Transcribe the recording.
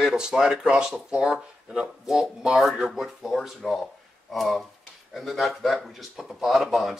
It'll slide across the floor and it won't mar your wood floors at all. And then after that, we just put the bottom on.